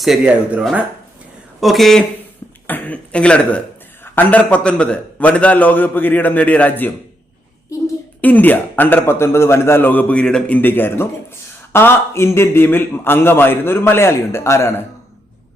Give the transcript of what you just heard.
ശരിയായ ഉത്തരവാണ്. Okay, എങ്കിലടുത്തത്, under 19 വനിതാ ലോകകപ്പ് കിരീടം നേടിയ രാജ്യം? ഇന്ത്യ. ഇന്ത്യ. അണ്ടർ 19 വനിതാ ലോകകപ്പ് കിരീടം ഇന്ത്യക്കായിരുന്നു. ആ ഇന്ത്യൻ ടീമിൽ അംഗമായിരുന്ന ഒരു മലയാളിയുണ്ട്. ആരാണ്?